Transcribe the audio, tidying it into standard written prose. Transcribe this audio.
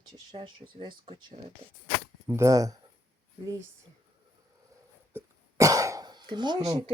Чи ще щось вискочили десь Де? в лісі. Ти можеш Що? іти?